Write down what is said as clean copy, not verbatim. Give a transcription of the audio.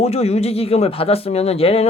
노조 유지기금을 받았으면은 얘네는.